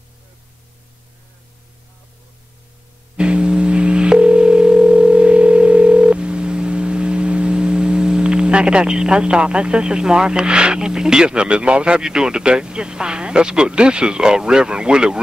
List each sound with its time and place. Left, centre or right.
3.2 s dial tone: centre